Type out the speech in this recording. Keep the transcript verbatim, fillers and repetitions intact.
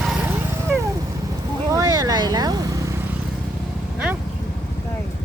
โอ้ยอะไรแล้ว เอ้า ใช่